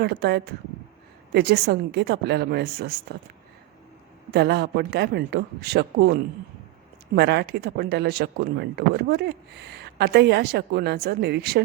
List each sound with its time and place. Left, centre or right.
0.0 s speech: right
4.3 s speech: right
7.2 s speech: right